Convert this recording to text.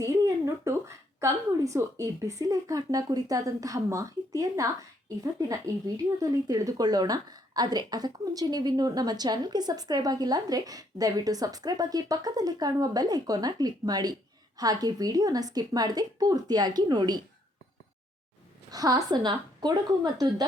ಸೀರೆಯನ್ನುಟ್ಟು ಕಂಗೊಳಿಸೋ ಈ ಬಿಸಿಲೆ ಘಾಟ್ನ ಕುರಿತಾದಂತಹ ಮಾಹಿತಿಯನ್ನ ಇವತ್ತಿನ ಈ ವಿಡಿಯೋದಲ್ಲಿ ತಿಳಿದುಕೊಳ್ಳೋಣ. ಆದರೆ ಅದಕ್ಕೂ ಮುಂಚೆ ನೀವಿನ್ನೂ ನಮ್ಮ ಚಾನಲ್ಗೆ ಸಬ್ಸ್ಕ್ರೈಬ್ ಆಗಿಲ್ಲ ಅಂದರೆ ದಯವಿಟ್ಟು ಸಬ್ಸ್ಕ್ರೈಬ್ ಆಗಿ ಪಕ್ಕದಲ್ಲಿ ಕಾಣುವ ಬೆಲ್ ಐಕಾನ್ನ ಕ್ಲಿಕ್ ಮಾಡಿ. ಹಾಗೆ ವಿಡಿಯೋನ ಸ್ಕಿಪ್ ಮಾಡದೆ ಪೂರ್ತಿಯಾಗಿ ನೋಡಿ. ಹಾಸನ, ಕೊಡಗು ಮತ್ತು